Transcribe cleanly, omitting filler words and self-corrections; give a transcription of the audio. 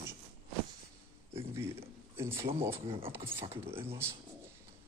Irgendwie in Flammen aufgegangen, abgefackelt oder irgendwas.